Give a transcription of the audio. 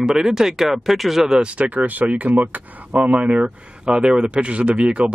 But I did take pictures of the sticker, so you can look online there. There were the pictures of the vehicle.